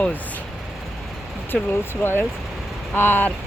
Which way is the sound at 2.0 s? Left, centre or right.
Left.